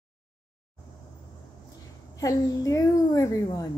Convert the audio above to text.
Hello everyone.